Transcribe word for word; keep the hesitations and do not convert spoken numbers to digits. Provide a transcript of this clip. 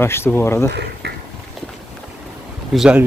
Açtı bu arada. Güzel.